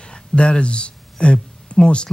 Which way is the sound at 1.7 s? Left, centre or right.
Left.